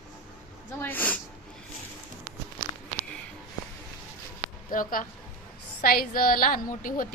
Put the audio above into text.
जवळ ये. तर का साईज लहान मोठी होती.